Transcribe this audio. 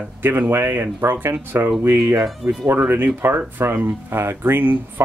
given way and broken. So we've ordered a new part from Green